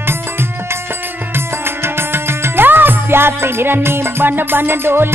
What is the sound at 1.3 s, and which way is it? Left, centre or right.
Music, right.